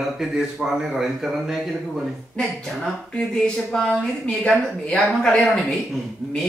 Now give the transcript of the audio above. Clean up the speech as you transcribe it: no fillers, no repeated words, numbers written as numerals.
ජනප්‍රිය දේශපාලනය රනිල් කරන්නේ නැහැ කියලා කිව්වනේ. නෑ, ජනප්‍රිය දේශපාලනයේදී මේ ගන්න එයා මං කඩේ යනව නෙමෙයි. මේ.